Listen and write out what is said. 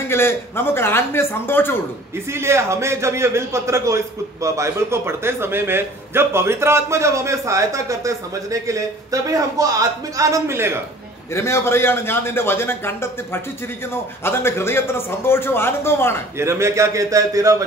എങ്കിലേ നമുക്കൊരു ആത്മീയ സന്തോഷമുള്ളൂ. इसीलिए हमें जब ये विल पत्र को, इस बाइबल को पढ़ते समय में जब पवित्र आत्मा जब हमें सहायता करते हैं समझने के लिए, तभी हमको आत्मिक आनंद मिलेगा। യിരെമ്യാവ് പറയുകയാണ്, ഞാൻ നിന്റെ വചനം കണ്ടെത്തി ഭക്ഷിച്ചിരിക്കുന്നു, അതെന്റെ ഹൃദയത്തിന് സന്തോഷവും ആനന്ദവുമാണ്. यिर्मयाह क्या कहता है? तेरा।